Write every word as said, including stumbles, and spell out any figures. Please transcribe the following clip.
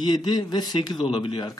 yedi ve sekiz olabiliyor.